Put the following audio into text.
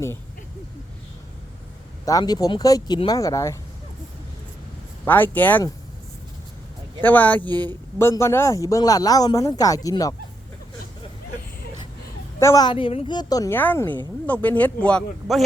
นี่ ตามที่ผมเคยกินมาก็ได้ ปลายแกง แต่ว่าสิเบิ่งก่อนเด้อ สิเบิ่งลาดเลามันบ่ทันกล้ากินดอก แต่ว่านี่มันคือต้นยางนี่ มันต้องเป็นเห็ดปวก บ่